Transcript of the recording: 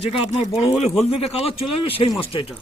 যেটা আপনার বড় হলে হলদেটে কালার চলে আসবে সেই মাছটা এটা।